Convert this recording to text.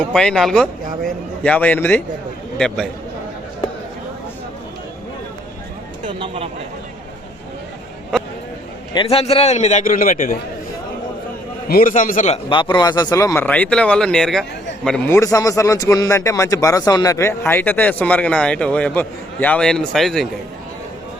34 58 70. ఎన్ని సంవత్సరాలు మీ దగ్గర ఉండి పట్టేది? 3 సంవత్సరాలు. బాపురం వాసస్సులో మరి రైతుల వల్ల నేరుగా మరి 3 సంవత్సరాల నుంచి ఉందంటే మంచి భరోసా ఉన్నట్టు. హైట్ అయితే సుమారుగా నా హైట్ 58 సైజు ఇంకా.